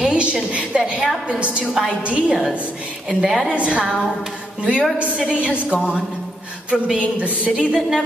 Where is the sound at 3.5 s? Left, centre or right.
Right.